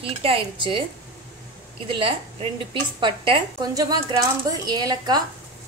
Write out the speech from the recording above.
Heat ஆயிடுச்சு. இதில் 2 piece பட்டை, கொஞ்சமாக கிராம்பு, ஏலக்காய்.